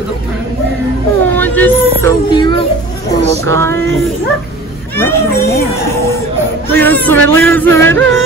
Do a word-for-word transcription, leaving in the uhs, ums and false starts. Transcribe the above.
Oh, it's just so beautiful, guys. Look, look at him swimming, look at him swimming.